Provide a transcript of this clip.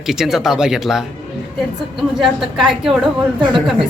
किचनचा ताबा घेतला. त्यांचं म्हणजे आता काय केवढं बोल तेवढं कमी.